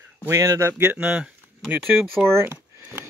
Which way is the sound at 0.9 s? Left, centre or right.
Centre.